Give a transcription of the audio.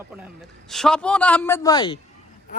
স্বপন আহমেদ ভাই।